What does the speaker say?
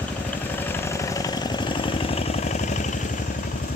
(no speech)